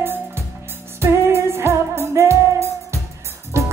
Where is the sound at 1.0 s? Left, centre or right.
Right.